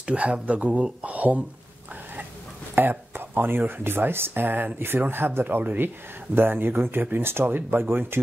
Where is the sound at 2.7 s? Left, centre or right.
Right.